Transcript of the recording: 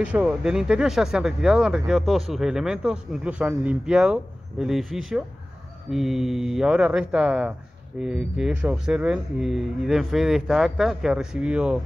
Ellos del interior ya se han retirado, han retirado todos sus elementos, incluso han limpiado el edificio y ahora resta que ellos observen y den fe de esta acta que ha recibido.